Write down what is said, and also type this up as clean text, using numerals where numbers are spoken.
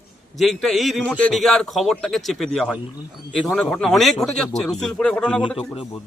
যে এই রিমোট এরিয়ার খবরটাকে চেপে দেওয়া হয়। এই ধরনের ঘটনা অনেক ঘটে যাচ্ছে। রসুলপুরে ঘটনা ঘটেছে।